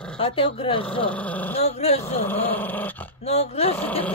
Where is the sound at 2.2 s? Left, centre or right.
Centre.